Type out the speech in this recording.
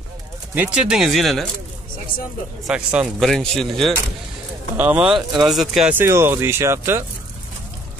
Necha dedingiz yilini? 81. 81-yilgi. Ammo razvedkasi yo'q deyishyapti.